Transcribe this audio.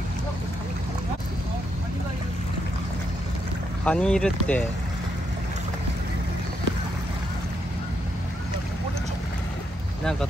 カニいるって。なんか。